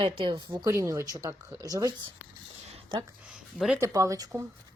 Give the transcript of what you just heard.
В укорінювач отак живець, так, берете паличку.